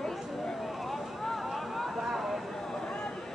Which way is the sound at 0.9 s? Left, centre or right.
Centre.